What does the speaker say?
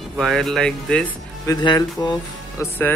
wire like this with help of a cell.